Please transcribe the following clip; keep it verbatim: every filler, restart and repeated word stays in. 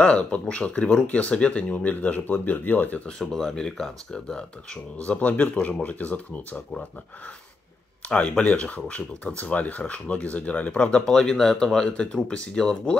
Потому что криворукие советы не умели даже пломбир делать, это все было американское, да. Так что за пломбир тоже можете заткнуться аккуратно. А, и балет же хороший был, танцевали хорошо, ноги задирали. Правда, половина этого, этой труппы сидела в ГУЛАГе.